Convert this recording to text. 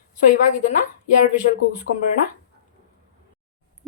So ಇವಾಗ ಇದನ್ನು 2 whistle ಕೂಗಿಸ್ಕೊಂಬಿಡೋಣ.